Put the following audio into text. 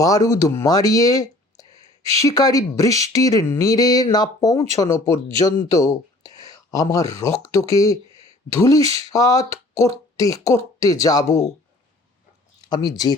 বারুদ মারিয়ে শিকারী বৃষ্টির নীড়ে না পৌঁছানো পর্যন্ত আমার রক্তকে ধূলিসাৎ করতে করতে যাব। আমি।